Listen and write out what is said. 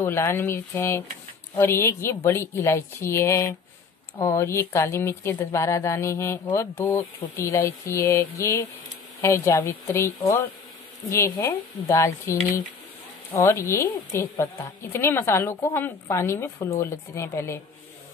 लाल मिर्च है और एक ये बड़ी इलायची है और ये काली मिर्च के 10-12 दाने हैं और 2 छोटी इलायची है। ये है जावित्री और ये है दालचीनी और ये तेज़पत्ता। इतने मसालों को हम पानी में फुलो लेते हैं पहले।